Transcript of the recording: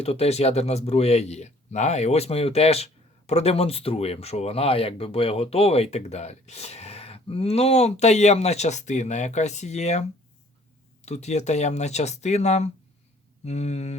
То теж ядерна зброя є. Да? І ось ми її теж продемонструємо, що вона якби боєготова і так далі. Ну, таємна частина якась є. Тут є таємна частина.